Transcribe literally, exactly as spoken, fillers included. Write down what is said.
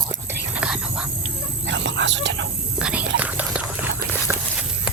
Rodrigo, nagano ba? Meron bang aso dyan, oh? Kanay, tro, tro, tro.